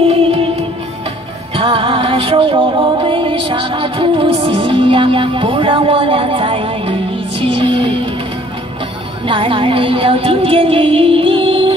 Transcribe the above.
他说我没啥出息呀，不让我俩在一起。男人要听见女。